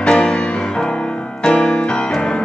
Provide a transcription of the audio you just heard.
(no speech)